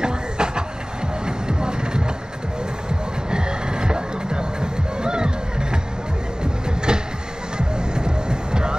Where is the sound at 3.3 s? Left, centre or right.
Right.